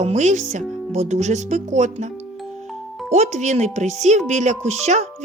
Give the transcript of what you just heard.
Втомився, бо дуже спекотно. От він і присів біля куща.